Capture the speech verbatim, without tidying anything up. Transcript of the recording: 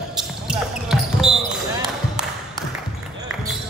Come back, come back.